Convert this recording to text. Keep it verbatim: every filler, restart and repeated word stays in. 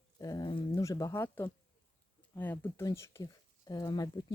Дуже багато бутончиків майбутніх.